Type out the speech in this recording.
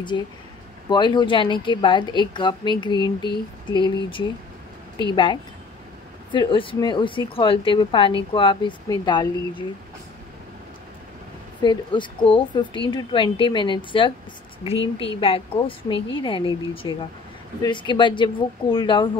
लीजिए। बॉईल हो जाने के बाद एक कप में ग्रीन टी ले लीजिए, टी बैग। फिर उसमें उसी खौलते हुए पानी को आप इसमें डाल लीजिए। फिर उसको 15 टू 20 मिनट्स तक green tea bag को उसमें ही रहने दीजिएगा। फिर उसके बाद जब वो कूल डाउन।